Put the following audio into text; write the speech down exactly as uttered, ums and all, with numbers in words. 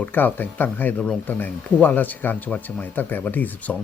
รดเกล้าแต่งตั้งให้ดำรงตำแหน่งผู้ว่าราชการจังหวัดเชียงใหม่ตั้งแต่วันที่ สิบสอง